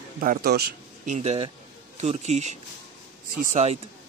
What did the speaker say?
Bartosz in the Turkish seaside.